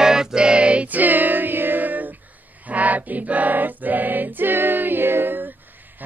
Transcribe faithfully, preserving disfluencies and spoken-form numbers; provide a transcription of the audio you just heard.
Birthday to you. Happy birthday to you.